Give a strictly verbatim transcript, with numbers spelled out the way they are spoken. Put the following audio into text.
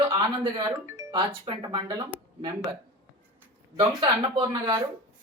ఆనంద్ గారు, పాచిపెంట మండలం మెంబర్. డొంక అన్నపూర్ణ గారు.